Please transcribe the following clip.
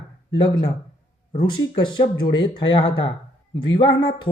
લગ્ન ઋષિ કશ્યપ જોડે થયા હતા. વિવાહના